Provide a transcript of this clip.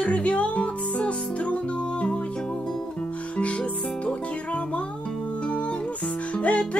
Рвется струною жестокий романс. Это.